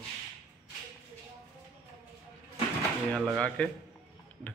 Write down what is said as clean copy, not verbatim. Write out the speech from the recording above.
ये यहाँ लगा के।